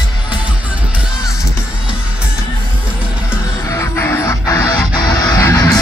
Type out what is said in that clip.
(no speech)